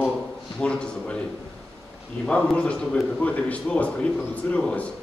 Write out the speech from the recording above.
Можете заболеть. И вам нужно, чтобы какое-то вещество у вас в крови продуцировалось.